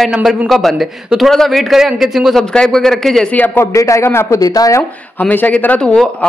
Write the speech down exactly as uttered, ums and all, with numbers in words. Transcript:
Number भी उनका बंद है। तो थोड़ा सा वेट करें, अंकित सिंह को सब्सक्राइब करके रखें, जैसे ही आपको अपडेट आएगा मैं आपको देता आया हूं हमेशा की तरह, तो वो।